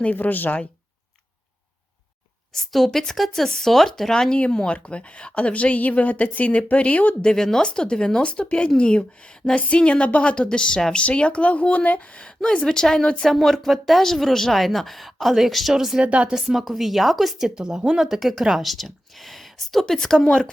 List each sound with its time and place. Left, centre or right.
0.0 s speech: left
2.5 s speech: centre
4.5 s a woman's voice: left
7.2 s speech: centre
11.0 s speech: left
13.2 s a woman's voice: centre
16.0 s speech: right
16.3 s a woman's voice: centre
17.5 s speech: centre
18.0 s speech: centre
18.6 s speech: centre